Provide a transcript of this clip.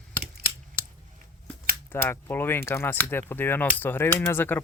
Так, половинка у нас іде по 90 гривень на Закарпаття.